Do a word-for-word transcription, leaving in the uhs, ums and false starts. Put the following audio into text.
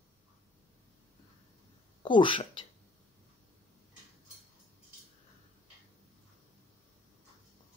Кушать.